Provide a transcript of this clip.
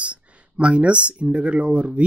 Minus integral over v.